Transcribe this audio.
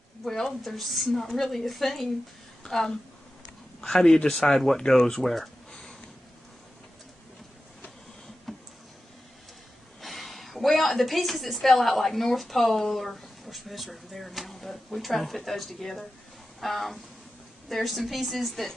Well, there's not really a theme. How do you decide what goes where? Well, the pieces that spell out like North Pole, or of course those are over there now, but we try to put those together. There's some pieces that